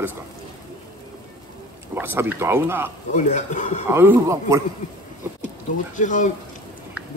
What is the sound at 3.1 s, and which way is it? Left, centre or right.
Speech, left.